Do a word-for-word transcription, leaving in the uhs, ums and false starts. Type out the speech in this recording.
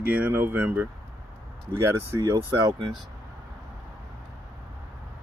Again in November. We got to see your Falcons.